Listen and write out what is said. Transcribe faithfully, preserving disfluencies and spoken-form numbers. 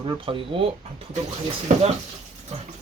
를 버리고 한번 보도록 하겠습니다.